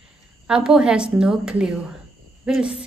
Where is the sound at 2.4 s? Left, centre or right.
Centre.